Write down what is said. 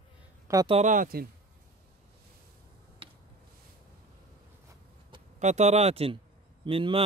قطرات من ماء.